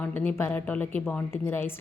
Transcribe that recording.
బాగుంటుంది, పరాటాలకి బాగుంటుంది, రైస్.